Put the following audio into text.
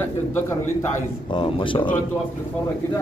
الذكر اللي انت عايزه. ما شاء الله. تقعد تقف تتفرج كده.